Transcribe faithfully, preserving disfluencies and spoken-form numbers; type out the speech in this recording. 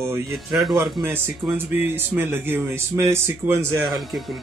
ये thread work में sequence भी इसमें लगे हुए हैं, इसमें सीक्वेंस है हल्के फुल्के।